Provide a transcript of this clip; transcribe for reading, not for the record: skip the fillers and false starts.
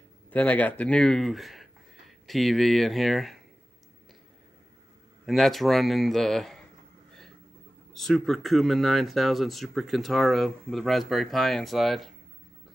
Then I got the new TV in here, and that's running the Super Kuma 9000 Super Kintaro with a Raspberry Pi inside.